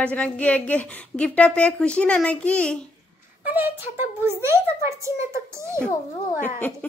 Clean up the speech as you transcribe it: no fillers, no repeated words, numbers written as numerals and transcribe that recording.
গিফটটা পেয়ে খুশি না নাকি? আরে ছাতা বুঝতেই তো পারছি না তো কি হবো আর।